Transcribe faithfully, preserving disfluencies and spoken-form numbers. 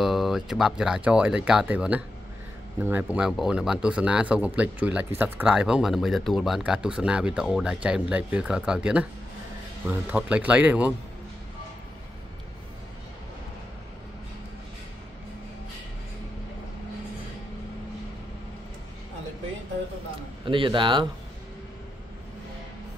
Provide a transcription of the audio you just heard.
ច្បាប់ចរាចរណ៍អីលេខកើតទេបាទណា។ ហ្នឹងហើយ ពុកម៉ែបងប្អូនដែលបានទស្សនា សូមកុំភ្លេចជួយ like ជួយ Subscribe ផងបាទ ដើម្បីទទួលបានការទស្សនាវីដេអូដែលចែករំលែកពេលក្រោយៗទៀតណា។ ថតខ្លីៗទេបង។ អាលេខពីរទៅទៅដល់ នេះយដា។